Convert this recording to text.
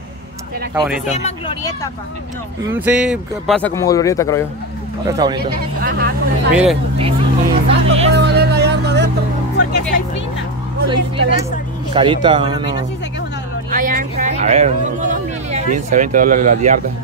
Está bonito. Se llama glorieta, pa. No. Sí, pasa como glorieta, creo yo. Pero está bonito. Mire. ¿Cuánto puede valer la yarda de esto? Porque soy fina. Soy fina. Carita, uno. Sí sé que es una glorieta. Allá en A ver, unos 15, 20 dólares la yarda.